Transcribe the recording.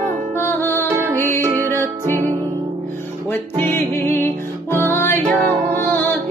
Irati. Wati.